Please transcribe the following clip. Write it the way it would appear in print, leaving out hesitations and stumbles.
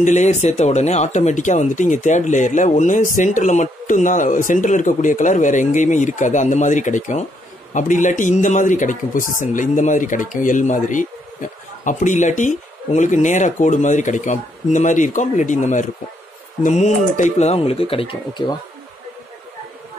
ரெண்டு லேயர் சேர்த்த உடனே ஆட்டோமேட்டிக்காக வந்துட்டு இங்கே தேர்ட் லேயரில் ஒன்று சென்டரில் மட்டும்தான், சென்டரில் இருக்கக்கூடிய கலர் வேறு எங்கேயுமே இருக்காது, அந்த மாதிரி கிடைக்கும். அப்படி இல்லாட்டி இந்த மாதிரி கிடைக்கும், பொசிஷனில் இந்த மாதிரி கிடைக்கும், எல் மாதிரி. அப்படி இல்லாட்டி உங்களுக்கு நேராக கோடு மாதிரி கிடைக்கும், இந்த மாதிரி இருக்கும். அப்படி இல்லாட்டி இந்த மாதிரி இருக்கும். இந்த மூணு டைப்பில் தான் உங்களுக்கு கிடைக்கும். ஓகேவா?